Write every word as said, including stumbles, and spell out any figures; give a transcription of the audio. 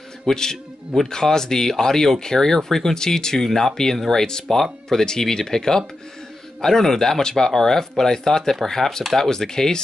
which would cause the audio carrier frequency to not be in the right spot for the T V to pick up. I don't know that much about R F, but I thought that perhaps if that was the case,